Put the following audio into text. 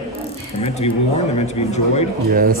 They're meant to be worn, they're meant to be enjoyed. Yes.